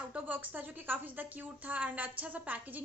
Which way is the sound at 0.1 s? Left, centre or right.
Right.